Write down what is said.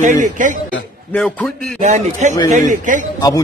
Kai ne kai. Mai kuɗi. Na ne kai, kai ne kai. Abu.